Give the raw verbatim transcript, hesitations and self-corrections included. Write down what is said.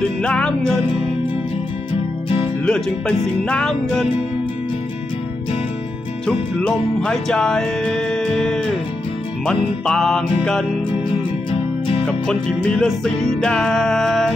ด้วยน้ำเงิน เลือดจึงเป็นสีน้ำเงิน ทุกลมหายใจ มันต่างกัน กับคนที่มีเลือดสีแดง